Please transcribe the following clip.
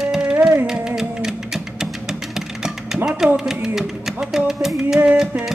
Mato teie, mato teie te.